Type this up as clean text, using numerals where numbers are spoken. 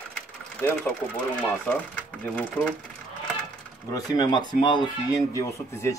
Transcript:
Dăm sau coborâm masa de lucru, grosimea maximală fiind de 110.